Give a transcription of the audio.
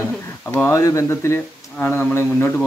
അപ്പോൾ ആ ഒരു ബന്ധത്തിൽ ആണ് നമ്മൾ മുന്നോട്ട്.